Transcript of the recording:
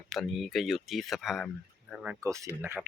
ตอนนี้ก็อยู่ที่สะพานรัตนโกสินทร์นะครับ